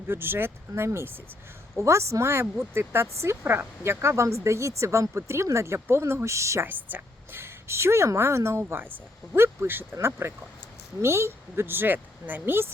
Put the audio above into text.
Бюджет на місяць. У вас має бути та цифра, яка вам здається, вам потрібна для повного щастя. Що я маю на увазі? Ви пишете, наприклад, мій бюджет на місяць.